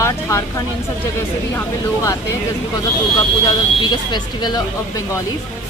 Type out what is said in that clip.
Jharkhand, इन सब जगह से भी यहाँ पे लोग आते हैं just because of Durga Puja, the biggest festival of Bengalis.